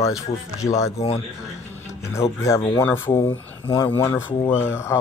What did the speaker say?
Everybody's 4th of July going, and I hope you have a wonderful, wonderful.